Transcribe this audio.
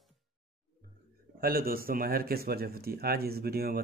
Hello दोस्तों, मैं हरकेश प्रजापति। आज इस वीडियो में।